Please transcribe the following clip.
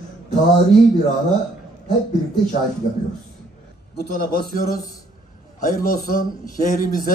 Tarihi bir ana hep birlikte şahitlik yapıyoruz. Butona basıyoruz. Hayırlı olsun şehrimize.